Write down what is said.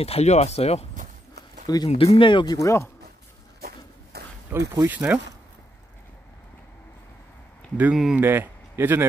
달려왔어요. 여기 지금 능내역이고요. 여기 보이시나요? 능내. 예전에